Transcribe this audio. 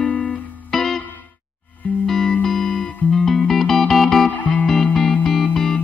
(no speech)